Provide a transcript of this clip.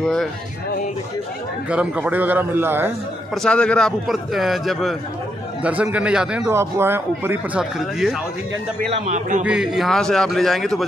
जो है गर्म कपड़े वगैरह मिल रहा है। प्रसाद अगर आप ऊपर जब दर्शन करने जाते हैं तो आप वहाँ ऊपर ही प्रसाद खरीदिए, क्योंकि यहाँ से आप ले जाएंगे तो।